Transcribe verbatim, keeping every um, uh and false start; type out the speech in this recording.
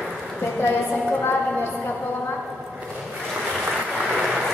Petra Jesenková, Vinárska Poloma.